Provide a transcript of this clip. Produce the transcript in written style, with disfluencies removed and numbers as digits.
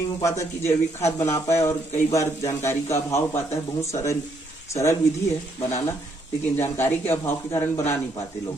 हो पाता कि जैविक खाद बना पाए और कई बार जानकारी का अभाव हो पाता है। बहुत सरल सरल विधि है बनाना, लेकिन जानकारी के अभाव के कारण बना नहीं पाते लोग।